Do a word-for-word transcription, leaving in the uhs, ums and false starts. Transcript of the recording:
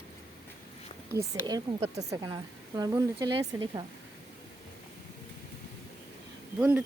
কিসে এরকম করতেছে কেন? তোমার বন্ধু চলে এসেছে, দেখো বন্ধু।